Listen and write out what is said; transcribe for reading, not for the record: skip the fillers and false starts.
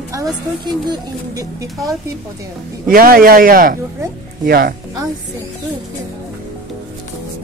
I was talking in Bihar people there. Yeah. Your friend? Yeah. I see. Good, good.